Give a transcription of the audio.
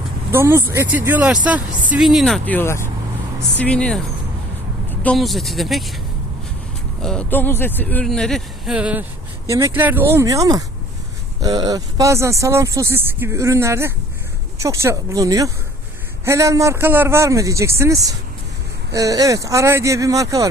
Domuz eti diyorlarsa svinina diyorlar. Svinina domuz eti demek. Domuz eti ürünleri yemeklerde olmuyor ama bazen salam, sosis gibi ürünlerde çokça bulunuyor. Helal markalar var mı diyeceksiniz. Evet, Aray diye bir marka var.